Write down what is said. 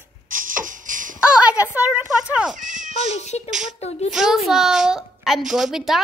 Oh, I just found a portal. Holy shit, what do you doing? Fruitful. I'm going with.